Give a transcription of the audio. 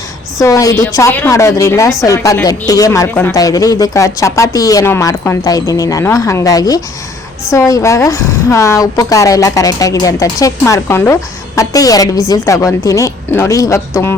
So ಇದು chop ಮಾಡೋದ್ರಿಂದ ಸ್ವಲ್ಪ ಗಟ್ಟಿಗೆ ಮಾಡ್ಕೊತಾ ಇದ್ದೀನಿ. ಇದಕ್ಕೆ ಚಪಾತಿ ಏನೋ ಮಾಡ್ಕೊತಾ ಇದ್ದೀನಿ ನಾನು, ಹಾಗಾಗಿ. ಸೊ ಇವಾಗ ಉಪ್ಪು ಖಾರ ಎಲ್ಲ ಕರೆಕ್ಟಾಗಿದೆ ಅಂತ ಚೆಕ್ ಮಾಡಿಕೊಂಡು ಮತ್ತೆ 2 ವಿಸಿಲ್ ತಗೊತೀನಿ. ನೋಡಿ, ಇವಾಗ ತುಂಬ.